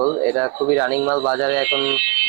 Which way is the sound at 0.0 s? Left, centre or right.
Centre.